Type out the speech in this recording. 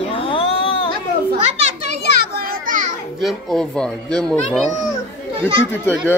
Game over. Game over. Repeat it again.